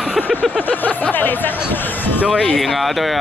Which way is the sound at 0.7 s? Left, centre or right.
Left.